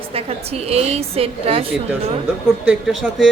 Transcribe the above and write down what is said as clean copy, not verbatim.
দেখাচ্ছি এই সেটটা। এই সেটটা সুন্দর, প্রত্যেকটার সাথে।